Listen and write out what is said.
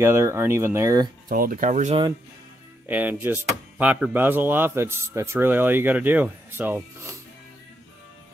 Together aren't even there to hold the covers on, and just pop your bezel off. That's really all you got to do. So.